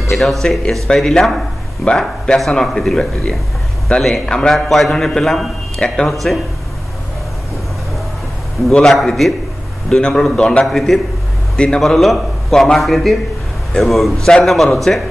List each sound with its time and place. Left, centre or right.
0.1 s a man's voice: centre
8.9 s a man's voice: centre
11.8 s a man's voice: centre